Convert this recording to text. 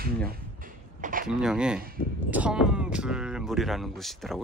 김녕에 청귤물이라는 곳이더라고요.